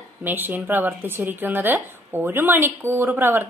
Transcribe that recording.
Machine പ്രവർത്തിച്ചിരിക്കുന്നത്? 1 മണിക്കൂർ.